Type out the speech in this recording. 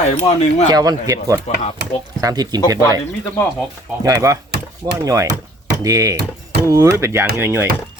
ไอ้หม้อหนึ่งมา แก้วมันเผ็ดโพด ปหาหก สามทิศกินเผ็ดบ่ได้ มีแต่หม้อหก ย่อยบ่บ่ย่อยเด้อุ้ยเป็นอย่างย่อยๆ